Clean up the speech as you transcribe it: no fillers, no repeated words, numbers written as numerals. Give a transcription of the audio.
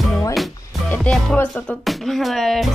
Мой. Это я просто тут.